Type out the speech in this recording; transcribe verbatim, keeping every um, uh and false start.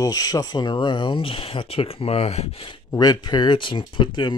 A little shuffling around, I took my red parrots and put them